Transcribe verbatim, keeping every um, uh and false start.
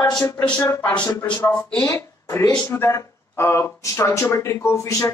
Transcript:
Partial pressure, partial pressure of A raised to their uh, stoichiometric coefficient.